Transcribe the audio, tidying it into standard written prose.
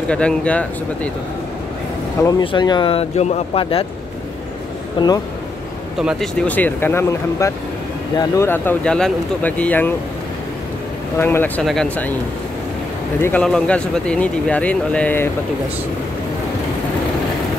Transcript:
Kadang enggak, seperti itu. Kalau misalnya jemaah padat, penuh, otomatis diusir karena menghambat jalur atau jalan untuk bagi yang orang melaksanakan sa'i. Jadi kalau longgar seperti ini dibiarin oleh petugas.